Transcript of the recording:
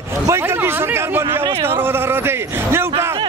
वैकल्पिक सरकार बन्ने अवस्था रहँदा रहँदै एउटा।